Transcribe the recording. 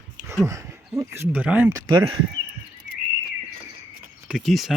Фу. Ну, і збираємо тепер в такій самій.